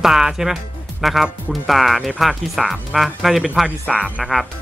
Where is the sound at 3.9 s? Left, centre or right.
Centre.